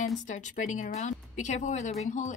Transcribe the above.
And start spreading it around. Be careful where the ring hole